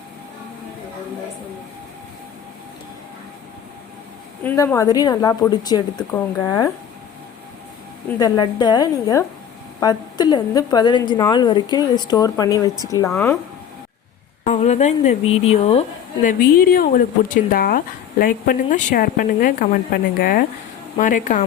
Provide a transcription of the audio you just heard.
இந்த மாதிரி நல்லா பிடிச்சி எடுத்துக்கோங்க. இந்த லட்டை நீங்கள் 10லேருந்து 15 நாள் வரைக்கும் நீங்கள் ஸ்டோர் பண்ணி வச்சுக்கலாம். அவ்வளோதான் இந்த வீடியோ. இந்த வீடியோ உங்களுக்கு பிடிச்சிருந்தா லைக் பண்ணுங்கள், ஷேர் பண்ணுங்கள், கமெண்ட் பண்ணுங்கள். மறக்காமல்.